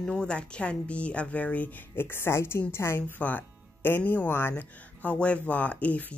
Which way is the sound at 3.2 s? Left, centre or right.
Left.